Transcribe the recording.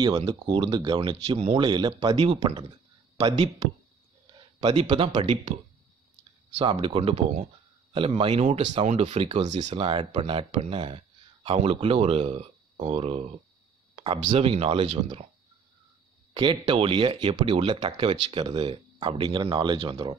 வந்து கூர்ந்து கவனித்து மூளையில் பதிவு பண்ணுறது, பதிப்பு தான் படிப்பு. ஸோ அப்படி கொண்டு போவோம். அதில் மைனூட்டு சவுண்டு ஃப்ரீக்குவன்சிஸ் எல்லாம் ஆட் பண்ண ஆட் பண்ண அவங்களுக்குள்ள ஒரு ஒரு அப்சர்விங் நாலேஜ் வந்துடும். கேட்ட ஒலியை எப்படி உள்ளே தக்க வச்சுக்கிறது அப்படிங்கிற நாலேஜ் வந்துடும்.